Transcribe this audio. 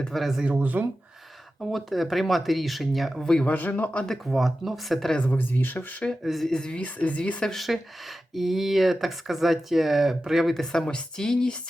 Тверезий розум. От, приймати рішення виважено, адекватно, все трезво звісивши і, так сказати, проявити самостійність.